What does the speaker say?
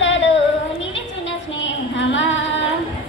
నిలిచిన స్నేహమా.